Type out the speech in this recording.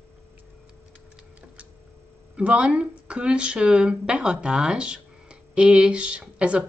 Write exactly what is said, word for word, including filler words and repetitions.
Van külső behatás, és ez a